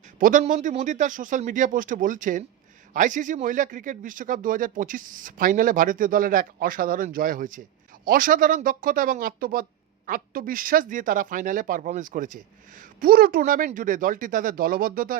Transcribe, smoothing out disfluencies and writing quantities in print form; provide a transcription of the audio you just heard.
প্রধানমন্ত্রী মোদী তার social media পোস্টে বলছেন, আইসিসি মহিলা ক্রিকেট বিশ্বকাপ 2025 ফাইনালে ভারতীয় দলের এক অসাধারণ জয় হয়েছে। অসাধারণ দক্ষতা এবং আত্মবিশ্বাস দিয়ে তারা ফাইনালে পারফরমেন্স করেছে। পুরো টুর্নামেন্ট জুড়ে দলটি তাদের দলবদ্ধতা।